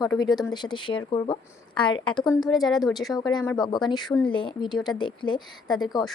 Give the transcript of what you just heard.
Photo video তোমাদের সাথে share করব। আর এতক্ষণ ধরে যারা ধৈর্য সহকারে আমার বকবকানি শুনলে, ভিডিওটা দেখলে, তাদেরকে।